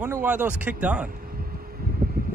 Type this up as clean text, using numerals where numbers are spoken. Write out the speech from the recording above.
Wonder why those kicked on.